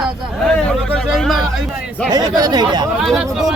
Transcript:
এই।